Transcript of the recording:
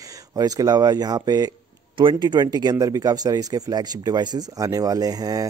और इसके अलावा यहाँ पे 2020 के अंदर भी काफ़ी सारे इसके फ्लैगशिप डिवाइसेस आने वाले हैं।